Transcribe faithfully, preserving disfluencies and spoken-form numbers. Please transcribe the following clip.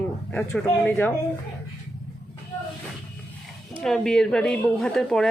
আর ছোটো মনি যাও। বিয়ের বাড়ি বউ ভাতের পরে।